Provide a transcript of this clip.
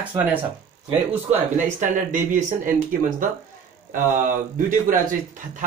भनेको छ है, उसको हामीलाई standard deviation and के भन्छ त दुइटै कुरा चाहिँ थाहा।